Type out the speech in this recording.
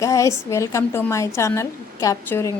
Guys, welcome to my channel capturing.